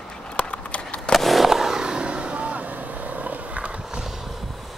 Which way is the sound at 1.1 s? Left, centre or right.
Centre.